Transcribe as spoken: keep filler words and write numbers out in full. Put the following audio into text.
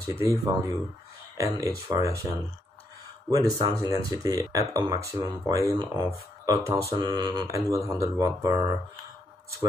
Value and its variation. When the sun's intensity at a maximum point of a thousand and one hundred watt per square.